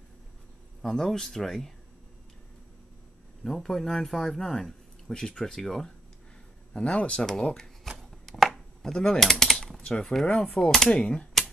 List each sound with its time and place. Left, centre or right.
0.8 s speech: centre
3.4 s speech: centre
6.7 s speech: left
7.2 s speech: centre
7.5 s shuffling cards: centre
8.0 s chopping: centre
8.9 s speech: centre
9.2 s typing: centre
9.8 s a sound: left
10.2 s speech: left